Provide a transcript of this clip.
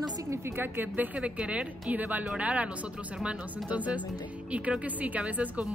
No significa que deje de querer y de valorar a los otros hermanos. Entonces, Totalmente. Y creo que sí, que a veces como